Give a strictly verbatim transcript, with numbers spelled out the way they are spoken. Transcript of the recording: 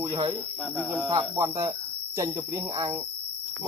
ហើយខ្ញុំថាបន់តែចេញទៅព្រៀងអាង។